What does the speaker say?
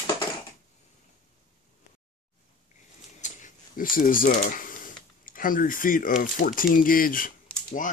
This is 100 feet of 14 gauge wire.